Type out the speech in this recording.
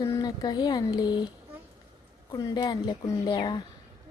काही आणले, कुंड्या आणल्या, कुंड्या.